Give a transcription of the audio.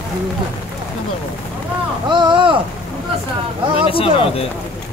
Ha. Ha, bu da.